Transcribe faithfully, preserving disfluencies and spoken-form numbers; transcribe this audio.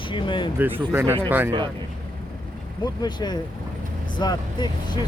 Prosimy. Wysłuchaj nas, Panie. Módlmy się za tych wszystkich,